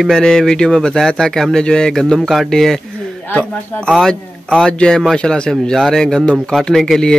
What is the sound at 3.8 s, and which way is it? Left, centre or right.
Speech, centre.